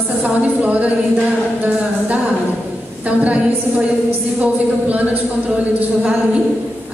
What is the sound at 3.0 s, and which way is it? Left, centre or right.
Speech, right.